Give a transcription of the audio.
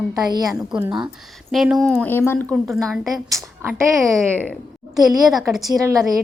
ఉంటాయి అనుకున్నా. నేను ఏమనుకుంటున్నా అంటే తెలియదు అక్కడ చీరల రేట్.